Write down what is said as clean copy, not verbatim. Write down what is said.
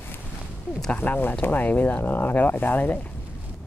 Khả năng là chỗ này bây giờ nó là cái loại cá đấy đấy.